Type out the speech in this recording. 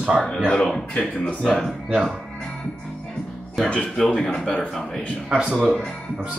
Hard, a little kick in the side. Yeah. You're just building on a better foundation. Absolutely. Absolutely.